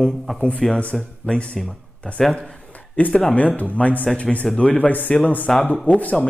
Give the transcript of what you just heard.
A confiança lá em cima, tá certo? Esse treinamento, Mindset Vencedor, ele vai ser lançado oficialmente.